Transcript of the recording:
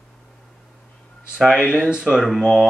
Silence or maun.